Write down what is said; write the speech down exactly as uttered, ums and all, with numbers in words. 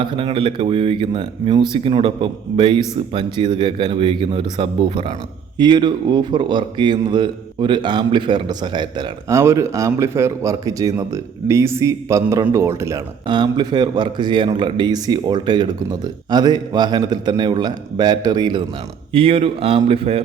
വാഹനങ്ങളിലൊക്കെ ഉപയോഗിക്കുന്ന മ്യൂസിക്കിനോടൊപ്പം base punch ചെയ്ത് കേൾക്കാൻ ഉപയോഗിക്കുന്ന ഒരു സബ് ഊഫറാണ്. ഈ ഒരു ഊഫർ വർക്ക് ചെയ്യുന്നത് ഒരു ആംപ്ലിഫയറിന്റെ സഹായത്താലാണ്. ആ ഒരു ആംപ്ലിഫയർ വർക്ക് ചെയ്യുന്നത് ഡി സി പന്ത്രണ്ട് വോൾട്ടിലാണ്. ആംപ്ലിഫയർ വർക്ക് ചെയ്യാനുള്ള D C voltage എടുക്കുന്നത് അതേ വാഹനത്തിൽ തന്നെയുള്ള ബാറ്ററിയിൽ നിന്നാണ്. ഈ ഒരു ആംപ്ലിഫയർ.